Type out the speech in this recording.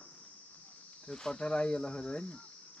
फेरि कटहर आइहाल्यो फेरि होइन।